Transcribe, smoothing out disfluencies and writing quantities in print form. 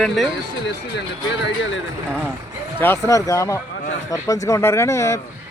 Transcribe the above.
అండి. ఎస్సీలు అండి, పేరు ఐడియా లేదండి. చేస్తున్నారు, గ్రామం సర్పంచ్గా ఉన్నారు కానీ.